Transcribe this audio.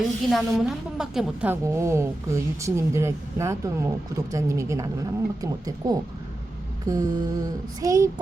다육이 나눔은 한 번밖에 못하고 그 유치님들이나 또는 뭐 구독자님에게 나눔은 한 번밖에 못했고 그 세입.